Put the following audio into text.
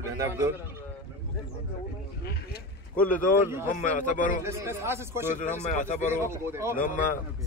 اللي هناك دول، كل دول هم يعتبروا اللي هم.